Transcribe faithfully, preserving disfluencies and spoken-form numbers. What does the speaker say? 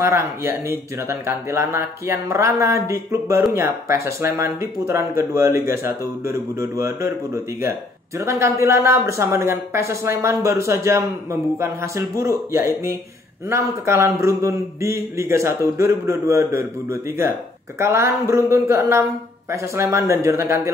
Semarang, yakni Jonathan Cantillana kian merana di klub barunya P S S Sleman di putaran kedua Liga satu dua ribu dua puluh dua dua ribu dua puluh tiga. Jonathan Cantillana bersama dengan P S S Sleman baru saja membukukan hasil buruk, yakni enam kekalahan beruntun di Liga satu dua ribu dua puluh dua dua ribu dua puluh tiga. Kekalahan beruntun keenam P S S Sleman dan Jonathan Cantillana.